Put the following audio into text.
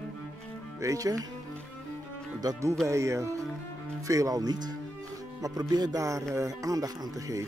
Weet je, dat doen wij veelal niet. Maar probeer daar aandacht aan te geven.